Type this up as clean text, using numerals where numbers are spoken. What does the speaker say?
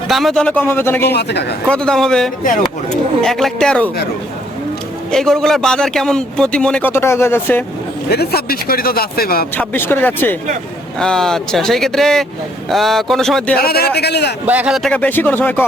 দামে তাহলে কম হবে তো নাকি? কম আছে কাকা। কত দাম হবে? 13 পড়বে। 1,13,000। 13। এই গরুগুলোর বাজার কেমন, প্রতি মনে কত টাকা করে যাচ্ছে? এটা 26 করে তো যাচ্ছে বাপ। 26 করে যাচ্ছে। আচ্ছা, সেই ক্ষেত্রে কোনো সময় 2000 টাকা বা 1000 টাকা বেশি, কোনো সময় কম।